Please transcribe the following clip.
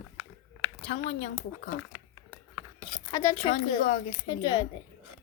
장원영 포카. 하자 체크 전 이거 하겠습니다. 해줘야 돼.